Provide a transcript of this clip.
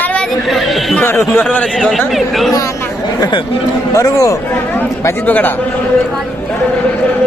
নোয়ারপাড়া জিতবো না? আরে গো ভাই, জিতবো কাটা?